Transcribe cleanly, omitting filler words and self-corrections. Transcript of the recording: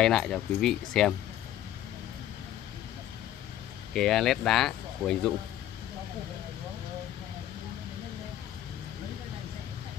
Quay lại cho quý vị xem cái led đá của anh Dũng.